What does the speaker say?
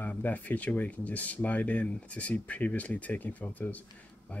That feature where you can just slide in to see previously taken photos.